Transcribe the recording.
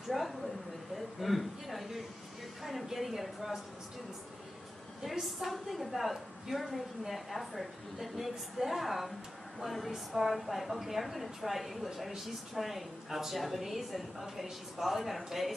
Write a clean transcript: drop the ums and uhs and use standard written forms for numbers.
Struggling with it, and you know, you're kind of getting it across to the students. There's something about your making that effort that makes them want to respond by, okay, I'm going to try English. I mean, she's trying Absolutely. Japanese, and okay, she's falling on her face.